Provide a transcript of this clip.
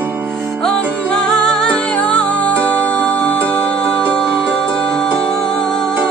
On my own.